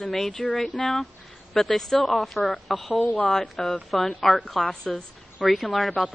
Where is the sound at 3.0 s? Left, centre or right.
Left.